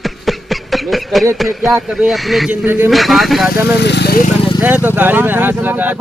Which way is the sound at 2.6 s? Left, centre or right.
Right.